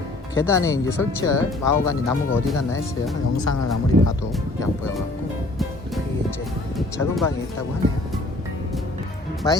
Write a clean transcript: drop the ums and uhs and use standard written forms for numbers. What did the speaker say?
계단에 이제 설치할 마호가니 나무가 어디 갔나 했어요. 영상을 아무리 봐도 그게 안 보여갖고 그게 이제 작은 방에 있다고 하네요. My.